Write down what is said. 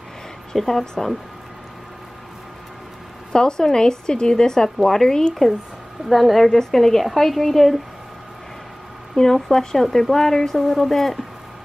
Should have some. It's also nice to do this up watery because then they're just going to get hydrated. You know, flush out their bladders a little bit.